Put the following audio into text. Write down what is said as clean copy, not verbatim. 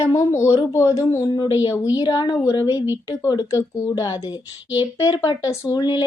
ஒருபோதும் உன்னுடைய உயிரான உறவை விட்டு கொடுக்க கூடாது. எப்பேற்பட்ட சூழ்நிலை.